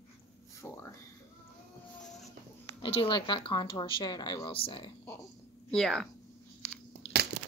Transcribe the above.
4. I do like that contour shade, I will say. Yeah.